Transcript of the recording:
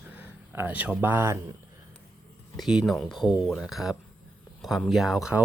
ชาวบ้าน ที่หนองโพนะครับ ความยาวเขา